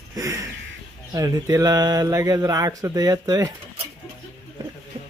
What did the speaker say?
आणि तिला लगेच राग सुद्धा येतोय.